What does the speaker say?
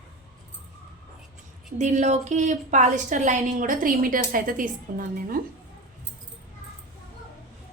దీనిలోకి polyester lining కూడా 3 metres అయితే తీసుకున్నాను నేను.